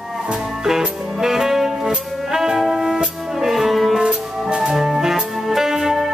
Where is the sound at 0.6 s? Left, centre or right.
Centre.